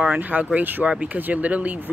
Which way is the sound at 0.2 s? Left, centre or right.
Right.